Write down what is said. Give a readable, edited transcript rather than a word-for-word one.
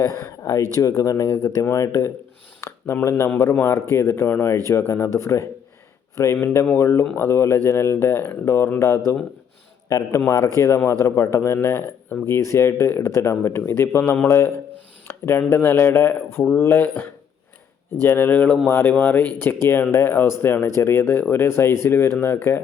അഴിച്ചു വെക്കുന്നുണ്ടെങ്കിൽ കൃത്യമായിട്ട് നമ്മൾ നമ്പർ മാർക്ക് ചെയ്തിട്ട് വേണം അഴിച്ചു വെക്കാൻ. അത് ഫ്രെയിമിന്റെ മുകളിലും അതുപോലെ ജനലിന്റെ ഡോറിന്റെ അകത്തും കറക്റ്റ് മാർക്ക് ചെയ്താൽ മാത്രം പെട്ടെന്ന് തന്നെ നമുക്ക് ഈസി ആയിട്ട് എടുത്തിടാൻ പറ്റും. ഇതിപ്പം നമ്മൾ രണ്ട് നിലയുടെ ഫുള്ള് ജനലുകളും മാറി മാറി ചെക്ക് ചെയ്യേണ്ട അവസ്ഥയാണ്. ചെറിയത് ഒരേ സൈസിൽ വരുന്നതൊക്കെ.